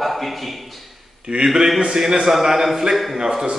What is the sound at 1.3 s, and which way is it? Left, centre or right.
Speech, right.